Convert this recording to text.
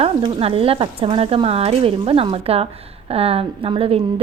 ഇത് നല്ല പച്ചമണമൊക്കെ മാറി വരുമ്പോൾ നമുക്ക് നമ്മൾ വെന്ത്.